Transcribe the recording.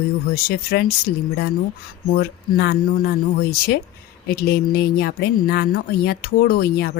હશે ફ્રેન્ડ્સ, લીમડાનું મોર નાનો નાનો હોય છે, એટલે એમને અહીંયા આપણે નાનો અહીંયા થોડો અહીંયા.